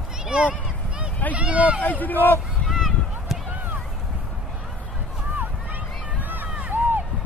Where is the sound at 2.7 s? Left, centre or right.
Centre.